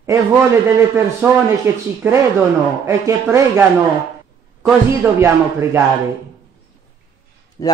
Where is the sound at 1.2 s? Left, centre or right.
Centre.